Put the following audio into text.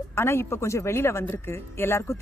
ஆனா இப்ப கொஞ்சம் வெளியில வந்திருக்கு, எல்லாருக்கும்.